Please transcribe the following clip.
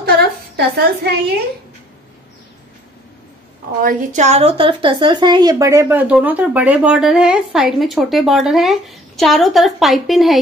तरफ टसल्स हैं ये, और ये चारों तरफ टसल्स हैं। ये बड़े दोनों तरफ बड़े बॉर्डर है, साइड में छोटे बॉर्डर है, चारों तरफ पाइपिंग है।